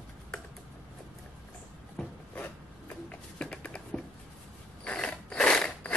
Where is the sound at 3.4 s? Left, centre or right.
Centre.